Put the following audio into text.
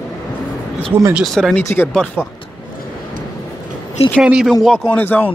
This woman just said I need to get butt fucked. He can't even walk on his own.